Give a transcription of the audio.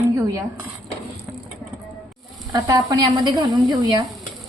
घेऊया. आता आपण यामध्ये घालून घेऊया.